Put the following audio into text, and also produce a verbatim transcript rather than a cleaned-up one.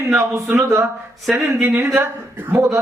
Namusunu da, senin dinini de moda.